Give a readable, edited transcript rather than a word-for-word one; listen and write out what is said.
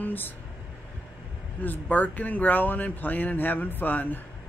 Just barking and growling and playing and having fun.